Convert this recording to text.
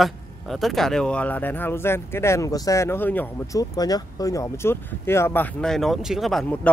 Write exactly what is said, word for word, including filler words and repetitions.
Đây, tất cả đều là đèn halogen. Cái đèn của xe nó hơi nhỏ một chút coi nhá, hơi nhỏ một chút. Thì bản này nó cũng chính là bản một đầu.